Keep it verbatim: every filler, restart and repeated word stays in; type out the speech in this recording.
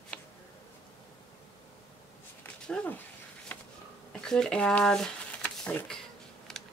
I don't know. I could add like